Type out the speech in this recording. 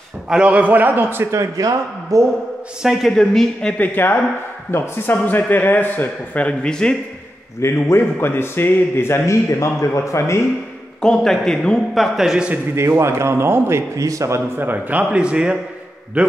Alors voilà, donc c'est un grand, beau 5,5 impeccable. Donc si ça vous intéresse pour faire une visite, vous voulez louer, vous connaissez des amis, des membres de votre famille, contactez-nous, partagez cette vidéo en grand nombre et puis ça va nous faire un grand plaisir de